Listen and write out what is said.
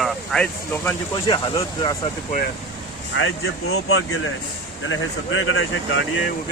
आयज लोकांची कशी हालत आसा ती पळयात. आयज जे पळोवपाक गेले जाल्यार हे सगळे कडेन अशे गाडये उबे.